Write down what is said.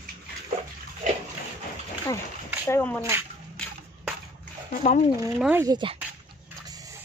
Tới con mình nè. Nó bóng mới vậy trời.